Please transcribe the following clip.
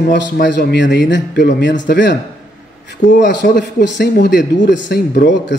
Nosso mais ou menos aí, né? Pelo menos, tá vendo? A solda ficou sem mordedura, sem broca,